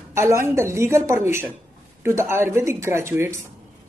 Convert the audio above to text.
Allowing the legal permission to the Ayurvedic graduates.